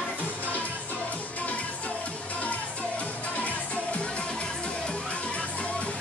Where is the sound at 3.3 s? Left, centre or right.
Left.